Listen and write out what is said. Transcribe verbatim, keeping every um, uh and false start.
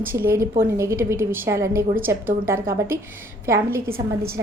లేనిపోని నెగిటివిటీ విషయాలన్నీ కూడా చెప్తూ ఉంటారు. కాబట్టి ఫ్యామిలీకి సంబంధించిన.